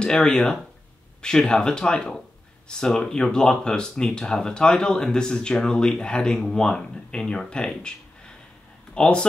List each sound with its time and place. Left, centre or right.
0.0 s speech: centre
8.9 s speech: centre